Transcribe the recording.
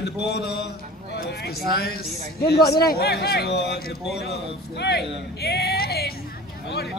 The border of the size Bên gọi bên đây. Also the border of the.